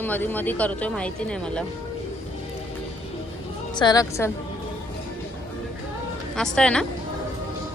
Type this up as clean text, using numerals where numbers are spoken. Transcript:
मधी मधी करतोय, माहिती नाही मला. सरक, चल. मस्त आहे ना?